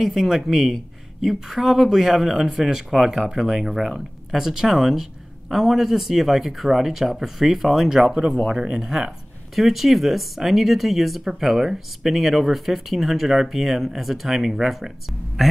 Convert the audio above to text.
Anything like me, you probably have an unfinished quadcopter laying around. As a challenge, I wanted to see if I could karate chop a free-falling droplet of water in half. To achieve this, I needed to use the propeller, spinning at over 1500 RPM, as a timing reference. I